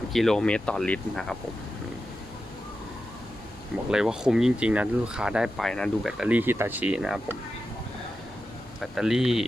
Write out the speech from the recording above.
กิโลเมตรต่อลิตรนะครับผม บอกเลยว่าคุ้มจริงๆนะลูกค้าได้ไปนะ ดูแบตเตอรี่ฮิตาชินะครับผม แบตเตอรี่